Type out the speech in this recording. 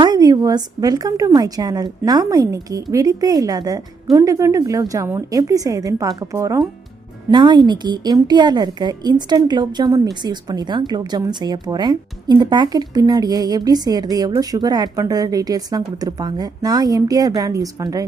Hi viewers, welcome to my channel. நாம் இன்னைக்கு வெடிப்பே இல்லாத குண்டு குண்டு குலோப் ஜாமுன் எப்படி செய்யுதுன்னு பார்க்க போகிறோம். நான் இன்னைக்கு எம்டிஆரில் இருக்க instant gulab jamun mix use பண்ணி தான் குலோப் ஜாமுன் செய்ய போகிறேன். இந்த பேக்கெட் பின்னாடியே எப்படி செய்யறது, எவ்வளோ சுகர் ஆட் பண்ணுறது டீட்டெயில்ஸ்லாம் கொடுத்துருப்பாங்க. நான் MTR brand use பண்ணுறேன்.